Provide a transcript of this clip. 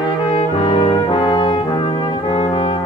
(no speech)